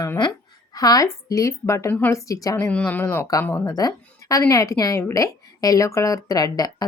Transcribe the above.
ആണ്. Half leaf button hole സ്റ്റിച്ചാണ് ഇന്ന് നമ്മൾ നോക്കാൻ പോകുന്നത്. അതിനായിട്ട് ഞാൻ ഇവിടെ yellow colour thread,